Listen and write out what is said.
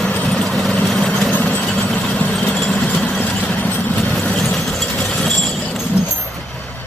(no speech)